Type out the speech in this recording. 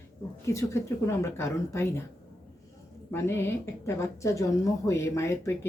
কিছু ক্ষেত্রে কোনো আমরা কারণ পাই না। মানে একটা বাচ্চা জন্ম হয়ে মায়ের পেটে।